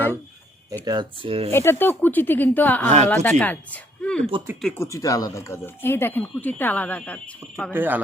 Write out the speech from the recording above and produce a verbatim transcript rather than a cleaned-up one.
এটা হচ্ছে এটা তো কুচিতে কিন্তু আ- আলাদা হ্যাঁ, কুচি। কাজ। প্রত্যেকটা কুচিতে আলাদা কাজ আছে। এই দেখেন, কুচিতে আলাদা কাজ পাবেন। প্রত্যেকটাই আলাদা।